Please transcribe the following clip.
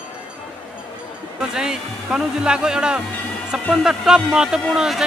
चाहिँ तनहुँ जिल्लाको एउटा सबभन्दा टप महत्त्वपूर्ण चाहिँ।